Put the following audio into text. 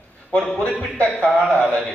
ஒரு குறிப்பிட்ட கால அளவில்.